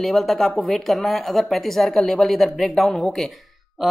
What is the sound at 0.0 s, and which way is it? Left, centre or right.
Speech, centre.